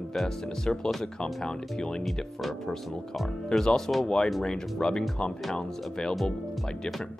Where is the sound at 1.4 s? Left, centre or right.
Left.